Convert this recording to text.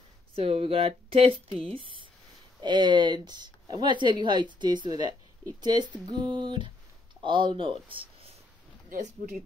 So we're gonna taste this, and I'm gonna tell you how it tastes, whether it tastes good or not. Just put it.